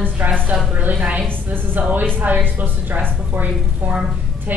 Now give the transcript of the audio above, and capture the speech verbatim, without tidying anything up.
Is dressed up really nice. This is always how you're supposed to dress before you perform. Take